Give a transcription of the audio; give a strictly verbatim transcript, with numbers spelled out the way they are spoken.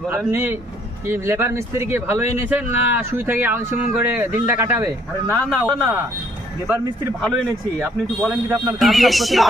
আপনি কি লেবার মিস্ত্রি কি ভালো এনেছেন না শুই থেকে আলসেমি করে দিনটা কাটাবে? আরে না না না, লেবার মিস্ত্রি ভালো এনেছি। আপনি একটু বলেন কি আপনার কাজ।